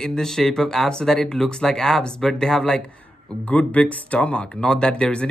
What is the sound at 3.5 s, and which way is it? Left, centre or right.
Speech, left.